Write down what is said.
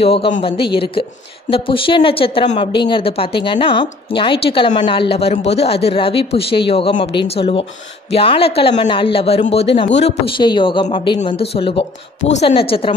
யோகம் வந்து இருக்குது. இந்த புஷ்ய நட்சத்திரம் அப்படிங்கிறது பார்த்திங்கன்னா ஞாயிற்றுக்கிழமை நாளில் வரும்போது அது ரவி புஷ்ய யோகம் அப்படின்னு சொல்லுவோம். வியாழக்கிழமை நாளில் வரும்போது நம்ம குரு புஷ்ய யோகம் அப்படின்னு வந்து சொல்லுவோம். பூச நட்சத்திரம்.